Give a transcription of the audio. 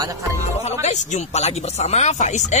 Banyak hari ini. Halo, halo guys, jumpa lagi bersama Faiz.